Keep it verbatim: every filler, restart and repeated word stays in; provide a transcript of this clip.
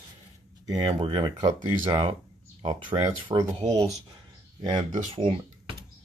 And we're gonna cut these out. I'll transfer the holes, and this will